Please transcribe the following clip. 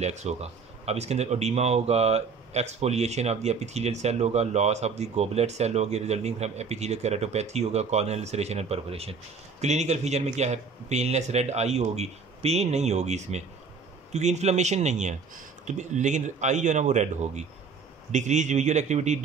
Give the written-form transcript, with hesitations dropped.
लैक्स होगा। अब इसके अंदर ओडीमा होगा, exfoliation of the epithelial cell होगा, loss of the goblet cell होगी resulting from epithelial keratopathy होगा, corneal ulceration and perforation. Clinical feature में क्या है, पेनलेस रेड आई होगी, पेन नहीं होगी इसमें क्योंकि इन्फ्लेमेशन नहीं है तो, लेकिन आई जो है ना वो रेड होगी। Decrease visual activity.